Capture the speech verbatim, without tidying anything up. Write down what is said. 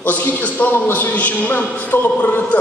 Оскільки станом на сьогоднішній момент стало пріоритетом.